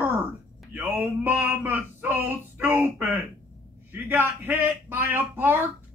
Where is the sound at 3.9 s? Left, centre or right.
Right.